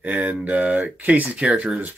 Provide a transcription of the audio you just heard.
And Casey's character is